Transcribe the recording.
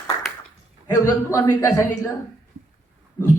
हे उदाहरण तुम्हाला मी काय सांगितलं?